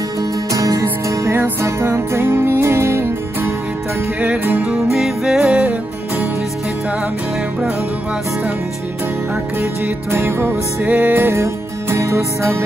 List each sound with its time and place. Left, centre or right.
0.5 s music: right
1.3 s music: right
4.9 s music: centre
10.1 s music: right
10.8 s music: right
11.1 s music: right